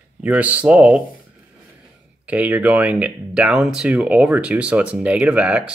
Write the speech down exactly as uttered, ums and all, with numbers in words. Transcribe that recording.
Your slope, okay, you're going down two over two, so it's negative x.